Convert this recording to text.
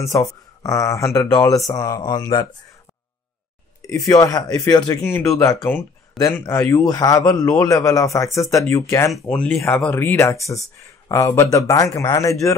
Of $100 on that. If you are checking into the account, then you have a low level of access that you can only have a read access. But the bank manager